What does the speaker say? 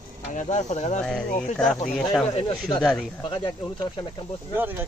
اگر در خود، اگر در. دیگه طرف دیگه شم شده دیگه. فقط یک اون طرف شم یکم باز.